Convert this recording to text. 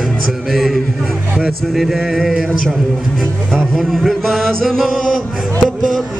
To me, where many day I travelled 100 miles or more, but.